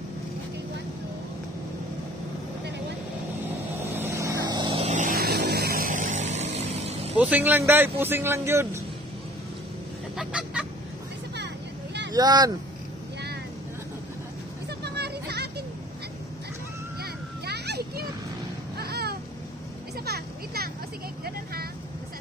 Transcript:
Okay, 1, 2. 1, 2. Pusing lang, day. Pusing lang yun. Isa pa. Yan, yan. Yan. Yan. Isa pa nga rin sa akin. Ano? Yan. Yan. Ay, cute. Oo. Isa pa. Wait lang. O sige, ganun ha. Basta.